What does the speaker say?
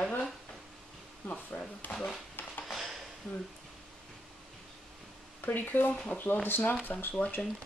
Not forever, but pretty cool. Upload this now. Thanks for watching.